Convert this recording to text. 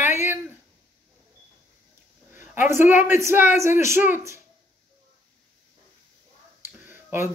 יין, אבל זה לא מצווה, זה רשות.